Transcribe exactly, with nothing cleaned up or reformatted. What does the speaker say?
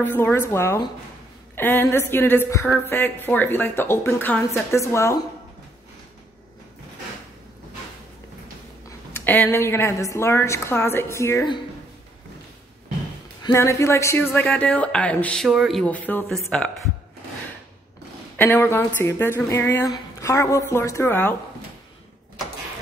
Floor as well. And this unit is perfect for if you like the open concept as well. And then you're gonna have this large closet here. Now, if you like shoes like I do, I am sure you will fill this up. And then we're going to your bedroom area. Hardwood floors throughout.